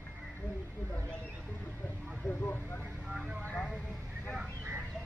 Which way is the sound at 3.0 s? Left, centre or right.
Centre.